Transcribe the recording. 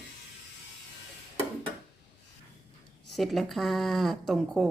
เสร็จแล้วค่ะต้มโค